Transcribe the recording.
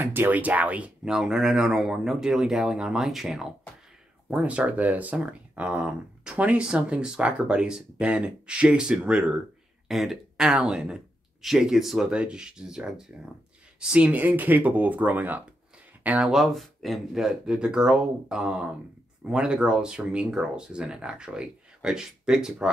Dilly-dally. No, no, no, no, no, no dilly-dallying on my channel. We're going to start the summary. 20-something slacker buddies Ben, Jason Ritter, and Alan, Jacob Slavich, seem incapable of growing up. And I love, and the girl, one of the girls from Mean Girls is in it, actually, which, big surprise.